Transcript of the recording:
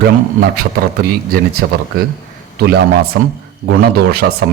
നക്ഷത്രത്തിൽ ജനിച്ചവർക്ക് തുലാമാസം ഗുണദോഷ.